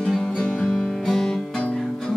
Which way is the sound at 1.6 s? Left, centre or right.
Left.